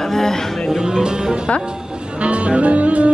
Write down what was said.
Huh?